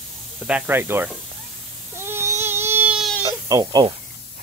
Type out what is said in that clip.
The back right door. Oh.